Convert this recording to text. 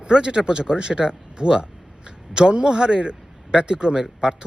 আপনারা যেটা প্রচার করেন সেটা ভুয়া। জন্মহারের ব্যতিক্রমের পার্থক্য।